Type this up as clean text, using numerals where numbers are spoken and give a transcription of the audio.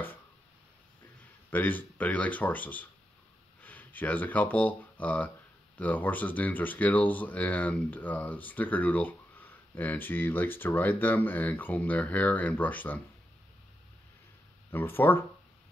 Betty likes horses. She has a couple. The horses' names are Skittles and Snickerdoodle, and she likes to ride them and comb their hair and brush them. Number 4.